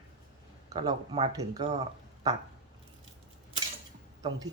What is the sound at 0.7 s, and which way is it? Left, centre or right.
Speech, centre.